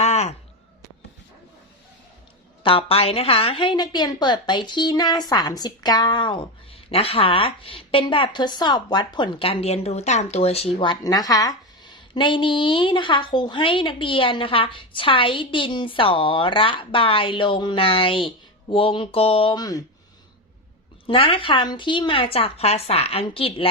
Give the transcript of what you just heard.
ต่อไปนะคะให้นักเรียนเปิดไปที่หน้า 39 นะคะ เป็นแบบทดสอบวัดผลการเรียนรู้ตามตัวชี้วัดนะคะ ในนี้นะคะครูให้นักเรียนนะคะ ใช้ดินสอระบายลงในวงกลม หน้าคำที่มาจากภาษาอังกฤษและ